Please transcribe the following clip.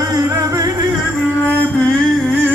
Benimle.